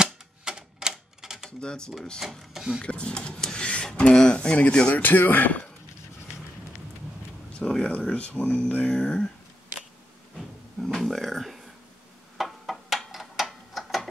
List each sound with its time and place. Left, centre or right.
0.0 s typewriter: centre
1.6 s speech: centre
2.1 s speech: centre
2.8 s speech: centre
5.0 s speech: left
7.5 s speech: left
10.3 s a sound: centre